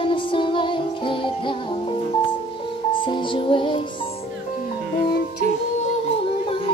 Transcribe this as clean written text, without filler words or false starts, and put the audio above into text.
Un laiks ir daudz, sežu es un tu.